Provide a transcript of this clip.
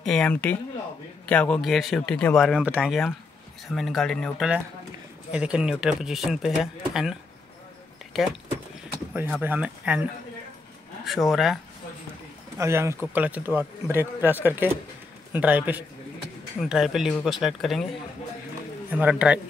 AMT क्या आपको gear shifting के बारे में बताएंगे हम। इस समय गाड़ी न्यूट्रल है, ये देखिए न्यूट्रल पोजीशन पे है N, ठीक है। और यहाँ पे हमें N show हो रहा है। और हम इसको क्लच तो ब्रेक प्रेस करके ड्राइव पे लीवर को सेलेक्ट करेंगे। हमारा ड्राइव।